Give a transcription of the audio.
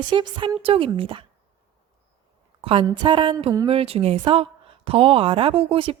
13쪽입니다. 관찰한 동물 중에서 더 알아보고 싶